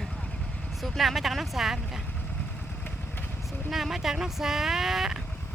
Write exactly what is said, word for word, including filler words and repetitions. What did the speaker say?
สูบน้ำมาจากน้องสาเหมือนกัน สูบน้ำมาจากน้องสา